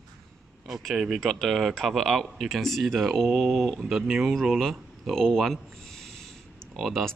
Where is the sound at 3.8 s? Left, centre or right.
Centre.